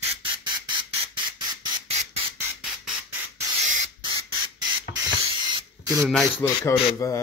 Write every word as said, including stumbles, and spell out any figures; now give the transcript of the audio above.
Give it a nice little coat of uh,